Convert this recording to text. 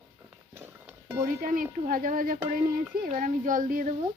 বড়িটা আমি একটু ভাজা ভাজা করে নিয়েছি, এবার আমি জল দিয়ে দেবো।